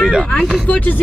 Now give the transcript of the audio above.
Wieder. Eigentlich wollte sie.